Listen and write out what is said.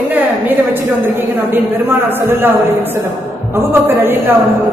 என்ன மீதம் வச்சுட்டு வந்திருக்கீங்கன்னு அப்படின்னு பெருமானார் ஸல்லல்லாஹு அலைஹி வஸல்லம் அபூபக்கர் ரலியல்லாஹு அன்ஹு.